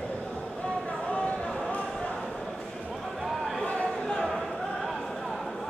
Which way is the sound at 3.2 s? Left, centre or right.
Centre.